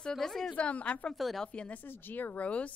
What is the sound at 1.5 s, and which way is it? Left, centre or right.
Speech, left.